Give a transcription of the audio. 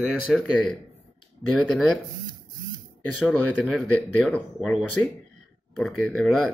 Debe ser que debe tener, eso lo debe tener de oro o algo así, porque de verdad.